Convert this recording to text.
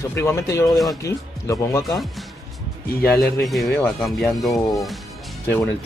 Igualmente yo lo dejo aquí, lo pongo acá y ya el RGB va cambiando según el